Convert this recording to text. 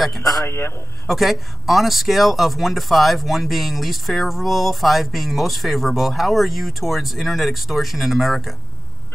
Seconds. Yeah. Okay. On a scale of 1 to 5, 1 being least favorable, 5 being most favorable, how are you towards internet extortion in America?